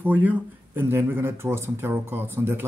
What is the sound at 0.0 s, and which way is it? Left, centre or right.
Speech, right.